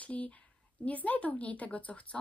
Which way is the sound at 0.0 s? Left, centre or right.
Left.